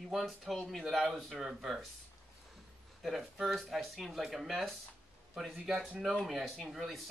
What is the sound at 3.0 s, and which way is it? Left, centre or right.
Speech, centre.